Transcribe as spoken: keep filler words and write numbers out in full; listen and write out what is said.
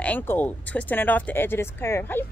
Ankle, twisting it off the edge of this curb. How you